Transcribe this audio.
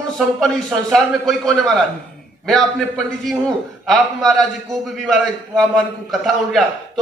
संपन्न इस संसार में कोई कौन है महाराज। मैं आपने पंडित जी हूँ, आप महाराज को भी महाराज को कथा हो गया। तो।